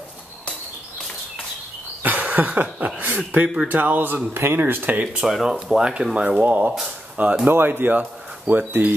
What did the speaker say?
Paper towels and painter's tape so I don't blacken my wall. No idea what the